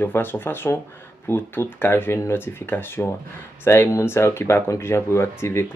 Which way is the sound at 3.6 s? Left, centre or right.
Left.